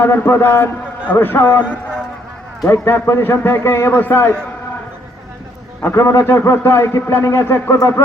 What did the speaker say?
আদান প্রদান আবার শাওন right back position থেকে এই অবস্থায় আক্রমণ রচনার প্রত্যয়, একটি প্ল্যানিং অ্যাটাক করবার।